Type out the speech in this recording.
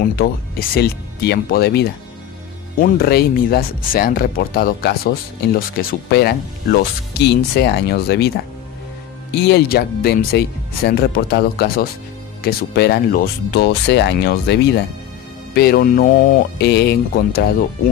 Punto es el tiempo de vida. Un rey Midas se han reportado casos en los que superan los 15 años de vida. Y el Jack Dempsey se han reportado casos que superan los 12 años de vida. Pero no he encontrado